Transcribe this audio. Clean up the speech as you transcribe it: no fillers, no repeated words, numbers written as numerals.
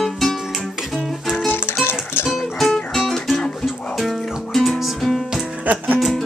Here on October 12th. You don't want to miss it.